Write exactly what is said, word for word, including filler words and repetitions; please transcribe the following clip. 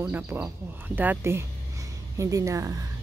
Na po ako. Dati, hindi na.